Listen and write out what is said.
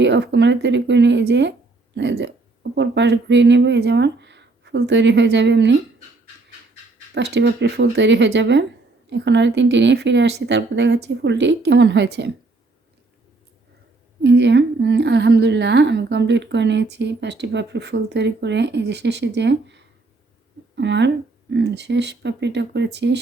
Of camera তৈরি করে নিয়ে এই যে অপর পাশ ঘুরিয়ে নেব। এই যে আমার ফুল তৈরি হয়ে যাবে, এমনি পাঁচটি পাপড়ির ফুল তৈরি হয়ে যাবে। এখন আর তিনটি নিয়ে ফিরে আসছি, তারপর দেখাচ্ছি ফুলটি কেমন হয়েছে। এই যে আলহামদুলিল্লাহ আমি কমপ্লিট করে নিয়েছি পাঁচটি পাপড়ি ফুল তৈরি করে। এই যে শেষে যে আমার শেষ পাপড়িটা করেছি।